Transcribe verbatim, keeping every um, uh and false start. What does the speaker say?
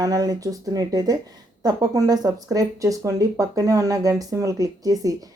ఛానల్ని చూస్తున్నట్టయితే తప్పకుండా సబ్స్క్రైబ్ చేసుకోండి. పక్కనే ఉన్న గంట సింబల్ క్లిక్ చేసి.